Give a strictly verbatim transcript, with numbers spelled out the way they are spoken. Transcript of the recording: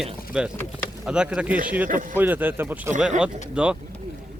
Bez. A takie, takie siwe to po ile te, te pocztowe? Od do?